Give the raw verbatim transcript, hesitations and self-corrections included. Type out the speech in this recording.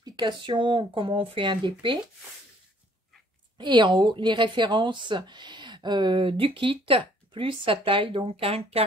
Explication comment on fait un D P. Et en haut, les références euh, du kit, plus sa taille, donc un